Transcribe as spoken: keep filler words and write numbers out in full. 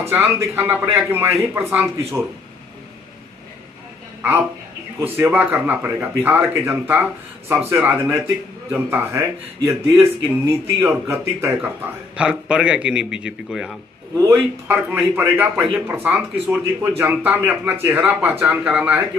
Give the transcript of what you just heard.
पहचान दिखाना पड़ेगा कि मैं ही प्रशांत किशोर हूं। आपको सेवा करना पड़ेगा। बिहार के जनता सबसे राजनीतिक जनता है, ये देश की नीति और गति तय करता है। फर्क पड़ गया कि नहीं बीजेपी को यहाँ? कोई फर्क नहीं पड़ेगा। पहले प्रशांत किशोर जी को जनता में अपना चेहरा पहचान कराना है कि।